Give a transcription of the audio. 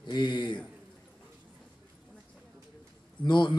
No.